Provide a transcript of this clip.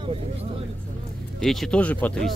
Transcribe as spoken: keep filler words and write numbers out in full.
Эти тоже по триста.